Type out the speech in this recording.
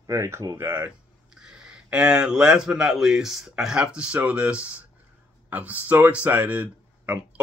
Very cool guy. And last but not least, I have to show this. I'm so excited. I'm